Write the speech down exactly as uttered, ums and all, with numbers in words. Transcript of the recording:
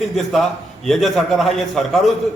दिसता हे जे सरकार आहा, हे सरकारूच.